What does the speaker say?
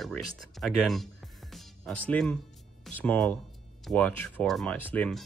Wrist. Again, a slim, small watch for my slim